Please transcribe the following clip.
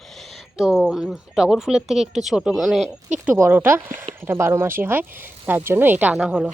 তো টগর ফুলের থেকে একটু ছোট, মানে একটু বড়টা, এটা 12 মাসই হয়, তার জন্য এটা আনা হলো।